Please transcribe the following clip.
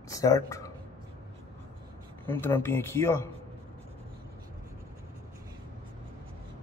Certo? Um trampinho aqui, ó.